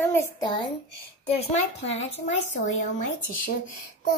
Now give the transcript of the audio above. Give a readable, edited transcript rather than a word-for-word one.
Is done. There's my plants, my soil, my tissue. The